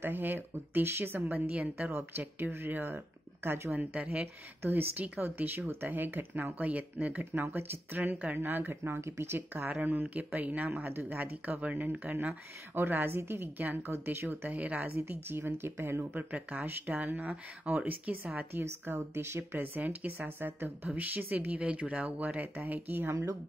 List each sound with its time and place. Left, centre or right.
0.0 s speech: right
1.5 s speech: right
2.1 s speech: right
3.7 s speech: right
4.6 s speech: right
14.5 s speech: right
15.0 s speech: right
19.1 s speech: right
19.6 s speech: right
23.0 s a woman's voice: right